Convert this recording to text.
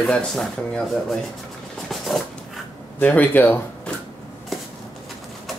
That's not coming out that way. There we go.